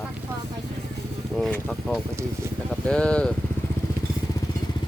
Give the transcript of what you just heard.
ฟักทองก็ 20 นี่ฟักทองก็20นะครับเด้อ